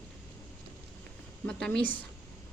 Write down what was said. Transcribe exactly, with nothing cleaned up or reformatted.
Matamis.